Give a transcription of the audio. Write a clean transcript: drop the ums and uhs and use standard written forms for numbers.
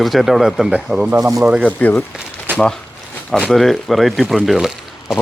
തീർച്ചയായിട്ടും അവിടെ എത്തണ്ടേ, അതുകൊണ്ടാണ് നമ്മളവിടേക്ക് എത്തിയത്. അടുത്തൊരു വെറൈറ്റി പ്രിൻറ്റുകൾ. അപ്പോൾ.